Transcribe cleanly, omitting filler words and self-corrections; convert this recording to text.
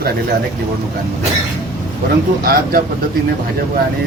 राहिलेल्या अनेक निवडणुकांमध्ये, परंतु आज ज्या पद्धतीने भाजप आणि